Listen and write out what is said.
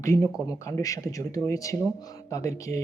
ঘৃণ্য কর্মকাণ্ডের সাথে জড়িত রয়েছিল তাদেরকে।